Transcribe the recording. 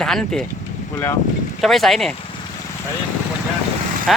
หันติ พูดแล้ว จะไปไสเนี่ย ไปคนยาก ฮะ